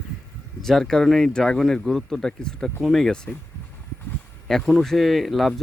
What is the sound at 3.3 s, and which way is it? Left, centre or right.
Speech, left.